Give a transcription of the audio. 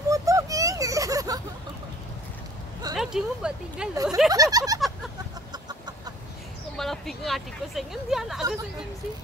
Putu ki. Lah, adikmu mbok tinggal lho. Aku malah bingung adikku sing ngendi, anakku sing ngendi.